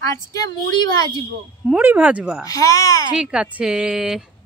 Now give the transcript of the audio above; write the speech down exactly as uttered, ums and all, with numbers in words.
আজকে মুড়ি ভাজবো। মুড়ি ভাজবা? হ্যাঁ। ঠিক আছে।